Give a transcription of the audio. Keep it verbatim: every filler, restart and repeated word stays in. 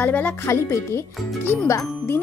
সকালবেলা খালি পেটে কিংবা দিনে।